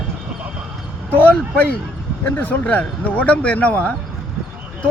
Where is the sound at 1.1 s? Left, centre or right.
Left.